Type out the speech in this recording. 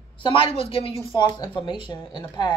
Somebody was giving you false information in the past.